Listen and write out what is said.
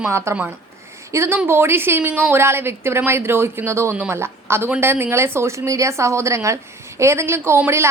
മാത്രമാണ്. ഇതൊന്നും ബോഡി ഷെയ്മിങ്ങോ ഒരാളെ വ്യക്തിപരമായി ദ്രോഹിക്കുന്നതോ ഒന്നുമല്ല. അതുകൊണ്ട് നിങ്ങളെ സോഷ്യൽ മീഡിയ സഹോദരങ്ങൾ ഏതെങ്കിലും കോമഡിയിൽ.